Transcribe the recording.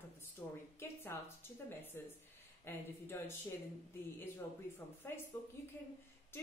That the story gets out to the masses. And if you don't share the Israel Brief from Facebook, you can do